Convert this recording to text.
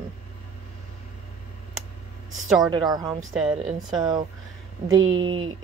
started our homestead. And so the